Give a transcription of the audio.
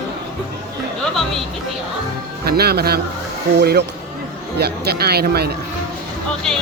หรือว่าบะหมี่ก๋วยเตี๋ยว หันหน้ามาทางครูดิลูก อยากจะอายทำไมเนี่ย โอเค